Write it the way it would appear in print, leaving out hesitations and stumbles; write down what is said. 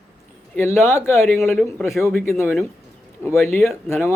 എല്ലാ കാര്യങ്ങളിലും പ്രശോഭിക്കുന്നവനും വലിയ.